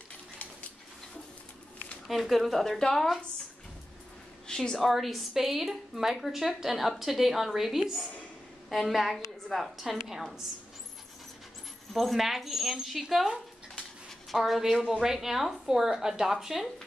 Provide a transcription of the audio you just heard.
And good with other dogs. She's already spayed, microchipped, and up to date on rabies. And Maggie is about 10 pounds. Both Maggie and Chico are available right now for adoption.